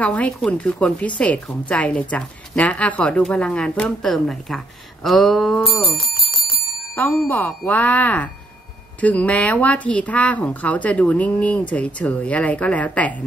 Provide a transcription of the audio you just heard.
เขาให้คุณคือคนพิเศษของใจเลยจ้ะนะอะขอดูพลังงานเพิ่มเติมหน่อยค่ะ เออ ต้องบอกว่า ถึงแม้ว่าทีท่าของเขาจะดูนิ่งๆ เฉยๆ อะไรก็แล้วแต่